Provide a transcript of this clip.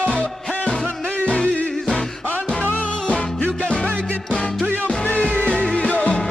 Hands and knees. I know you can make it to your feet. Oh.